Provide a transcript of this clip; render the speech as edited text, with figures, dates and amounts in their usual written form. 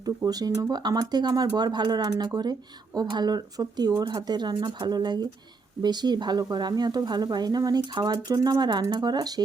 একটু কষে নেবো। আমার থেকে আমার বর ভালো রান্না করে, ও ভালো, সত্যি ওর হাতের রান্না ভালো লাগে, বেশি ভালো করে। আমি অত ভালো পারি না, মানে খাওয়ার জন্য আমার রান্না করা সেই।